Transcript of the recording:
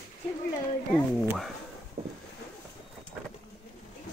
Oeh.